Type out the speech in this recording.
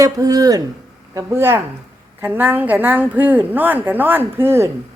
พื้นกระเบื้อง คันนั่งก็นั่งพื้น นอนก็นอนพื้น